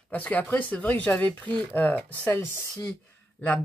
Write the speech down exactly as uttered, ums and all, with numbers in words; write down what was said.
Parce qu'après, c'est vrai que j'avais pris euh, celle-ci, la